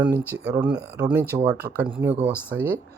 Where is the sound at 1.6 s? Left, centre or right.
Right.